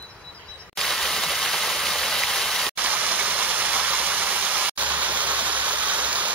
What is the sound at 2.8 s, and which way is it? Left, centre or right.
Vehicle, right.